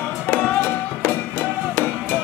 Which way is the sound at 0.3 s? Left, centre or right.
Left.